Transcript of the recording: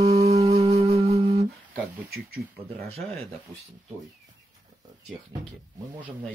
Как бы чуть-чуть подражая, допустим, той технике, мы можем найти.